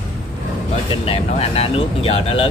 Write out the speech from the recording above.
Có kinh này em nói anh nước giờ nó lớn.